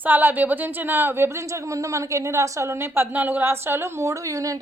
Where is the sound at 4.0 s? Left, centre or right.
Right.